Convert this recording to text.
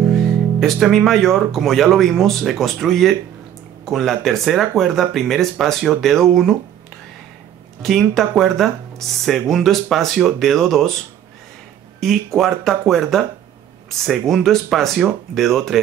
Este mi mayor, como ya lo vimos, se construye con la tercera cuerda, primer espacio, dedo 1, quinta cuerda, segundo espacio, dedo 2 y cuarta cuerda, segundo espacio, dedo 3.